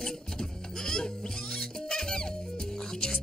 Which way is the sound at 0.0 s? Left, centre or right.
Left.